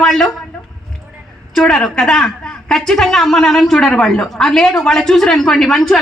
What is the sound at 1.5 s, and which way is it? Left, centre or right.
A woman's voice, centre.